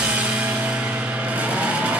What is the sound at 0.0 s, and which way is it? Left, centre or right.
Music, right.